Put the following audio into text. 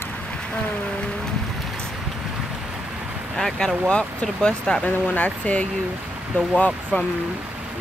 I gotta walk to the bus stop, and then when I tell you the walk from